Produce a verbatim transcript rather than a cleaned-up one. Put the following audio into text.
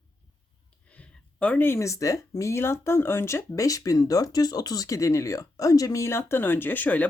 Örneğimizde milattan önce beş bin dört yüz otuz iki deniliyor. Önce milattan önceye şöyle